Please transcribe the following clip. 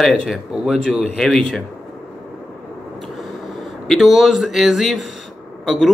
છે, બહુ જ હેવી છે. It was as if a group.